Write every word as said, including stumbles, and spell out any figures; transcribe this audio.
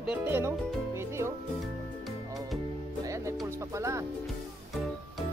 Verde, no? Pwede, oh. Oh. Ayan, may pulse pa pala.